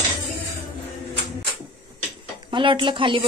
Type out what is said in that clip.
मला वाटलं खाली.